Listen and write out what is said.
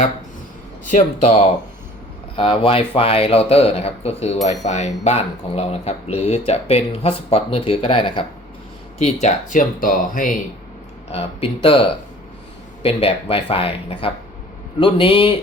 เชื่อมต่อ Wi-Fi router นะครับ ก็คือ Wi-Fi บ้านของเรานะครับ หรือจะเป็น Hotspot มือถือก็ได้นะครับ ที่จะเชื่อมต่อให้ ปรินเตอร์ เป็นแบบ Wi-Fi นะครับ รุ่นนี้